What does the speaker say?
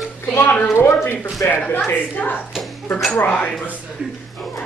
Come on, reward me for bad behavior. For crimes.